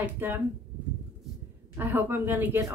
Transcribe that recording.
Like them. I hope I'm going to get